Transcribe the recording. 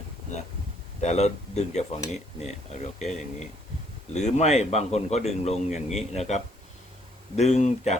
นะแต่เราดึงจากฝั่งนี้เนี่ยโอเคอย่างนี้ หรือไม่บางคนก็ดึงลงอย่างนี้นะครับ ดึงจาก